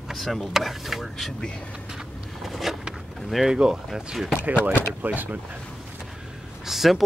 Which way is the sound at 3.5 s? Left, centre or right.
Centre.